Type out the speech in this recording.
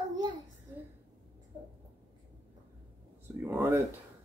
So you want it.